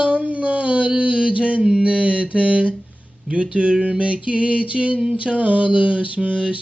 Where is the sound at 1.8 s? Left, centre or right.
Right.